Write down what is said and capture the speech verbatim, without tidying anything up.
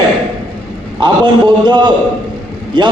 आपण बौद्ध. या.